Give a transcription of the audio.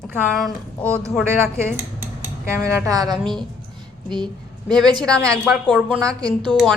কারণ ও ধরে রাখে ক্যামেরাটা আর আমি দিই। ভেবেছিলাম একবার করব না, কিন্তু।